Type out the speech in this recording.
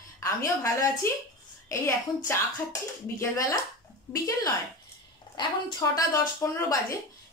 আমিও ভালো আছি। এই এখন চা খাচ্ছি বিকেলবেলা, বিকেল নয়, এখন 6টা 10-15 বাজে।